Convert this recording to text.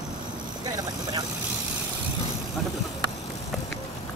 You're gonna end up like moving out.